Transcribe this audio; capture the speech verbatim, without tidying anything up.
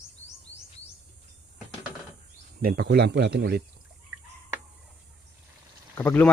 Then pakulaan po natin ulit. Kapag